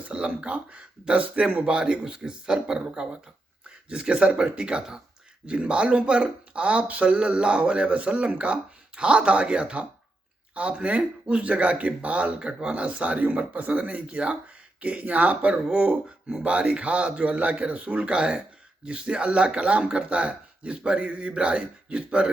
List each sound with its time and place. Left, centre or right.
0.1 s speech: right
1.6 s speech: right
7.2 s speech: right
9.0 s speech: right
12.4 s speech: right
12.9 s speech: right
14.1 s speech: right
14.8 s speech: right
16.4 s speech: right
18.0 s speech: right
21.0 s speech: right